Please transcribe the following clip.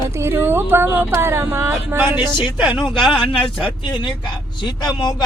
రూపము పరమాత్మ. ఆత్మని సీతను గాన సతిని సీతము.